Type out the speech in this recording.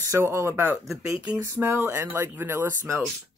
So all about the baking smell and like vanilla smells.